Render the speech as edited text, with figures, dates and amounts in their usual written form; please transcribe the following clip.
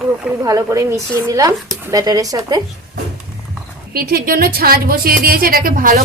পুরোপুরি ভালো করে মিশিয়ে নিলাম ব্যাটারের সাথে। পিঠের জন্য ছাঁচ বসিয়ে দিয়েছি, এটাকে ভালো।